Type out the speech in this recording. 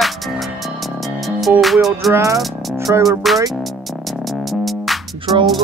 Four-wheel drive, trailer brake, controls.